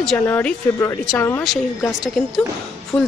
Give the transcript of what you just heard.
জানুয়ারি, ফেব্রুয়ারি 4 মাস এই গাছটা কিন্তু ফুল।